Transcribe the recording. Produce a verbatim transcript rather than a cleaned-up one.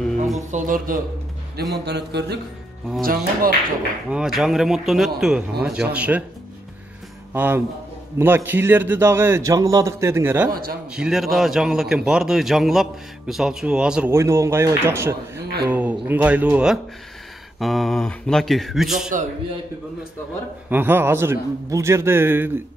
Бул столдорду ремонттон өткөрдүк. Жаңы бар жогу. Жаңы ремонттон өттү. Жакшы. Мына кийлерди дагы жаңыладык дедиңер, а? Кийлер дагы жаңылы экен, баардыгы жаңылап, мисалы үчүн, азыр ойногонго аябай жакшы, ыңгайлуу, а? Мынакей үч. Бул жакта V I P бөлмөсү да бар. Аха, азыр бул жерде.